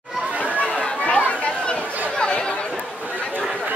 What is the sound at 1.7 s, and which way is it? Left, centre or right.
Chatter, left.